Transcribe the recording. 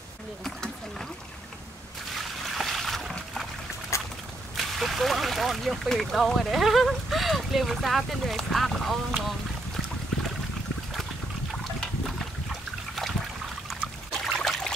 លាងឲ្យស្អាតសិនមក គូបងប្អូនលាងពីរដងហើយលាងភាសាទៀតលាងឲ្យស្អាតល្អហ្មង។